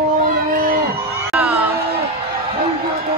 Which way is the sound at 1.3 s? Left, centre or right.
Centre.